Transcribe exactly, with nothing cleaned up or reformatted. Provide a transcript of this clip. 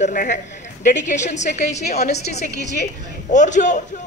करना है। डेडिकेशन से कीजिए, ऑनेस्टी से कीजिए और जो।